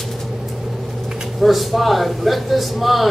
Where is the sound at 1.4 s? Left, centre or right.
Centre.